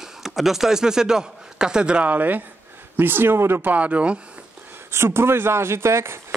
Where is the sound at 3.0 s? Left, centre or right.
Right.